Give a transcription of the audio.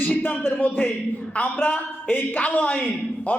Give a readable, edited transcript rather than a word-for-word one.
সিদ্ধান্তের মধ্যেই আমরা এই কালো আইন।